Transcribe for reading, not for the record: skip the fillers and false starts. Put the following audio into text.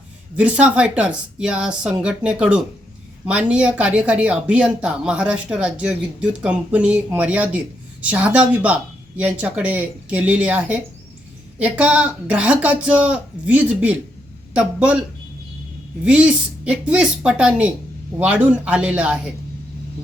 Birsa fighters या संघटनेकडून माननीय कार्यकारी अभियंता, महाराष्ट्र राज्य विद्युत कंपनी मर्यादित, शहादा विभाग यांच्याकडे केलेली आहे. एका ग्राहकाचं वीज बिल तब्बल 20-21 पटांनी वाढून आलेलं आहे.